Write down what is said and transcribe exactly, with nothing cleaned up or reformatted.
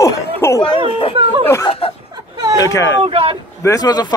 Okay. Oh god. This was a